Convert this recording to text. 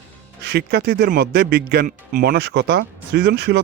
শিক্ষার্থীদের মধ্যে বিজ্ঞান মনস্কতা, সৃজনশীলতা।